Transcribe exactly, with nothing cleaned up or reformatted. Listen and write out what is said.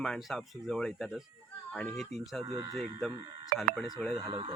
माणसं आपसूक जवळ येतातच आणि हे तीन चार दिवस जे एकदम छानपणे सगळे घालवतात.